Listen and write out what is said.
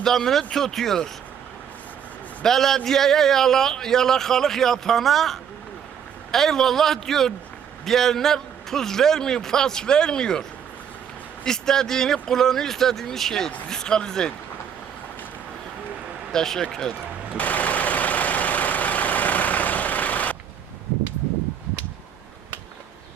Adamını tutuyor. Belediyeye yalakalık yapana eyvallah diyor. Diğerine puz vermiyor, pas vermiyor. İstediğini kullanıyor, istediğini şey diskalize ediyor. Teşekkür ederim.